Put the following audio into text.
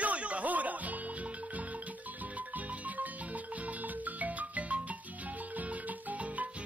Bajura.